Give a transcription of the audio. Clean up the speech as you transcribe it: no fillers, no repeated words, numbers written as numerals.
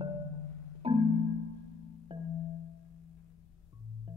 (no speech)